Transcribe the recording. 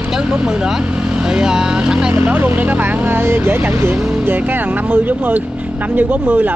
Chứ 40 nữa. Thì sẵn đây mình nói luôn để các bạn dễ nhận diện về cái thằng 50 40. 50 40 là.